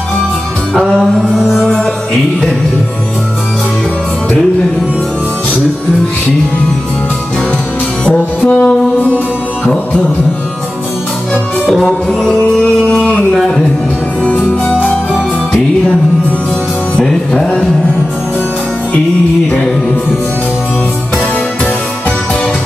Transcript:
愛でうつく日男と女でいられたらいいね。